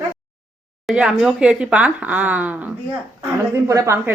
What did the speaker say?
এই যে আমিও খেয়েছি পান, অনেকদিন পরে পান।